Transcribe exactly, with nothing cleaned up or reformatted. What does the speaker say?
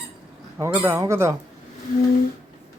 আমাকে দাও, আমাকে দাও।